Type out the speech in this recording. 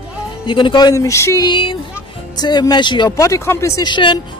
You're going to go in the machine to measure your body composition.